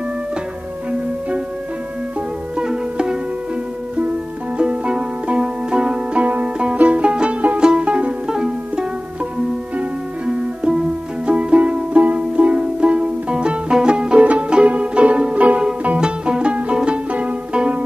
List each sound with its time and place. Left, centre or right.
2.5 s music: centre
4.6 s music: right